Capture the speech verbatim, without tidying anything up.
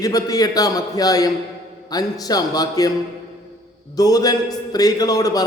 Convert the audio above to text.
ഇരുപത്തിയെട്ടാം അധ്യായം അഞ്ചാം വാക്യം. ദൂതൻ സ്ത്രീകളോട്.